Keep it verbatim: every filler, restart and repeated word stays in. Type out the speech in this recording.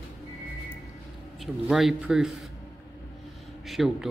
It's a ray-proof shield door.